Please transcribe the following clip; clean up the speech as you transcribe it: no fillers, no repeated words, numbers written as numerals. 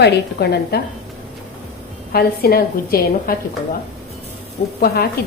ಮಾಡಿ ಇಟ್ಟುಕೊಂಡಂಥ ಹಲಸಿನ ಗುಜ್ಜೆಯನ್ನು ಹಾಕಿಕೊಳ್ಳುವ. ಉಪ್ಪು ಹಾಕಿ.